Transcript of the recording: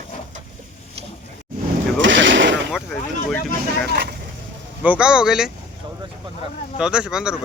हे बघू शकता मित्रांनो, मोठ्या साईजमध्ये गोल्टी मिरची काय. भाऊ, का भाव गेले? 1415. 1415 रुपये.